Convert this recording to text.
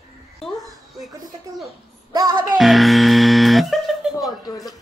Weh, kau dah tekan belum? Dah habis. Bodoh.